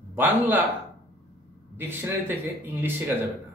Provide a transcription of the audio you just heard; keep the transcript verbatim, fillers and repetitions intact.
Bangla dictionary থেকে English শেখা যাবে না।